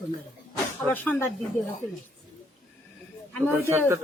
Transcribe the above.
আবার সন্ধ্যার দিক দিয়ে চলে আসছি। আমি ওই যে।